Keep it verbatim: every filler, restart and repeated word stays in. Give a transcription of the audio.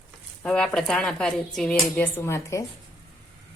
હવે આપણે ધાણા ભાજી વેરી દેશું માથે.